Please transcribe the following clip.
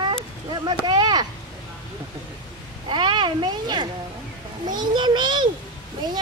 ងើបមើលគេអេមីង មីងមីង។ មីង។